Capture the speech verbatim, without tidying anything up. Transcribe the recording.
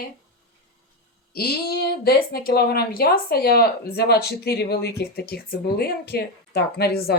І десь на кілограм м'яса я взяла чотири великих таких цибулинки. Так, нарізаю.